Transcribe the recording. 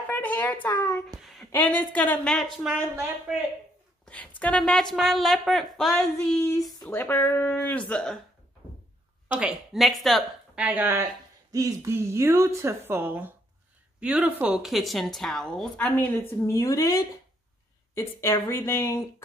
Leopard hair tie. And it's gonna match my leopard. It's gonna match my leopard fuzzy slippers. Okay, next up, I got these beautiful, beautiful kitchen towels. I mean, it's muted. It's everything.